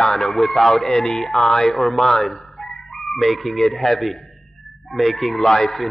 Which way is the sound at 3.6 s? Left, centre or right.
Centre.